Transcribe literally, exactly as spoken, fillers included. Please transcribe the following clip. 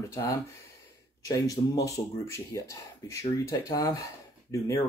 To time. Change the muscle groups you hit. Be sure you take time, do narrow.